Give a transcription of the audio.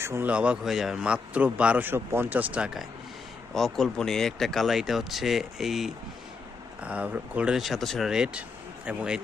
শুনলে অবাক হয়ে যাবেন, মাত্র 1250 টাকায়। অকল্পনীয় একটা কালার। এটা হচ্ছে এই গোল্ডেনের সাথে হচ্ছে রেড, এবং।